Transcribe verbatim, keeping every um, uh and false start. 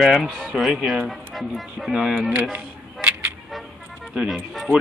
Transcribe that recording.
Grams right here. You can keep an eye on this. thirty, forty.